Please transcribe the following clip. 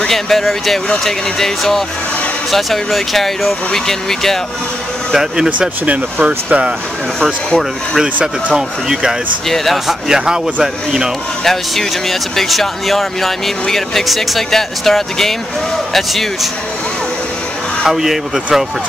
We're getting better every day. We don't take any days off. So that's how we really carry it over week in, week out. That interception in the first quarter really set the tone for you guys. Yeah, that was. How was that? You know, that was huge. I mean, that's a big shot in the arm. You know what I mean? When we get a pick six like that to start out the game, that's huge. How were you able to throw for